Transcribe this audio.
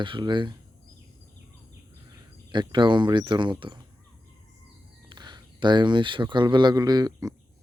আসলে একটা অমৃতর মতো। তাই আমি সকালবেলাগুলি।